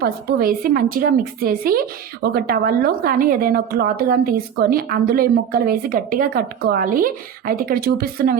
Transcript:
పసుపు వేసి మంచిగా మిక్స్ చేసి ఒక టవల్లో కానీ ఏదైనా క్లాత్ కానీ తీసుకొని అందులో ఈ ముక్కలు వేసి గట్టిగా కట్టుకోవాలి. అయితే ఇక్కడ చూపిస్తున్న